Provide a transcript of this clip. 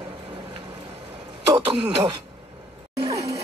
도둑놈.